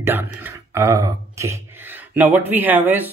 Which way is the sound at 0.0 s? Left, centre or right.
Centre.